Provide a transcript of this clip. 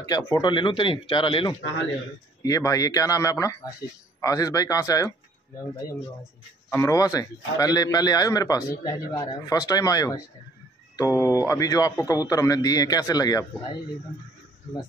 क्या फोटो ले लूँ तेरी, चेहरा ले लूँ? हाँ ले लो। ये भाई, ये क्या नाम है अपना? आशीष। आशीष भाई कहाँ से आए हो? मैं भाई अमरोहा से। अमरोहा से। पहले आए हो मेरे पास? नहीं, पहली बार आया। फर्स्ट टाइम आए हो? तो अभी जो आपको कबूतर हमने दिए हैं कैसे लगे आपको? भाई एकदम मस्त।